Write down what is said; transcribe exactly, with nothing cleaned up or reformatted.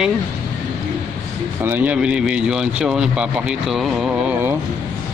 Alam niya, binibidyoan siya, oh, nagpapakita, oh, oh, oh, oh.